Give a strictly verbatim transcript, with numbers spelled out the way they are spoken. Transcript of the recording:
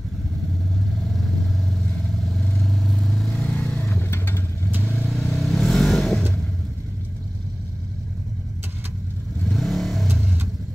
(no speech)